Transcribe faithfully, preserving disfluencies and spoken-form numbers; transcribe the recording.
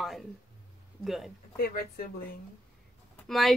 Good. Favorite sibling? My